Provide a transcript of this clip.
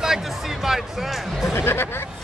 Like to see my tan.